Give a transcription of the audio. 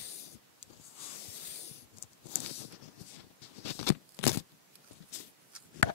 (no speech)